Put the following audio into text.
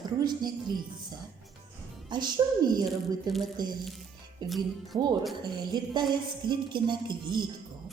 Пружня крильця. А що вміє робити метелик? Він порхає, літає з квітки на квітку.